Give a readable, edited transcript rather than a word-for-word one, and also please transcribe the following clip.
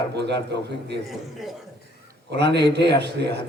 বোঝার তৌফিক দিয়েছেন। কোরআনে এটাই আসছে।